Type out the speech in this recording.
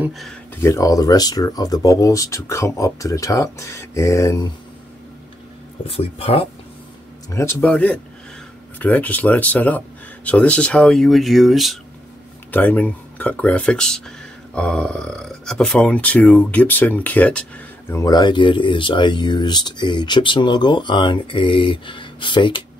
To get all the rest of the bubbles to come up to the top and hopefully pop. And that's about it. After that, just let it set up. So this is how you would use Diamond Cut Graphics Epiphone to Gibson kit. And what I did is I used a Chibson logo on a fake